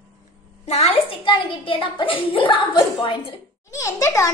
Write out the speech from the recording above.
4 സ്റ്റിക്കാണ് കിട്ടിയത്. അപ്പൊ 40 പോയിന്റ്. ഇനി എന്റെ ടേൺ.